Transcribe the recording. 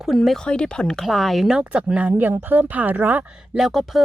คุณไม่ค่อยได้ผ่อนคลาย นอกจากนั้นยังเพิ่มภาระแล้วก็เพิ่ม